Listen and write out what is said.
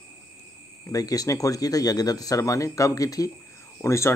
भाई किसने खोज की थी? यज्ञदत्त शर्मा ने। कब की थी?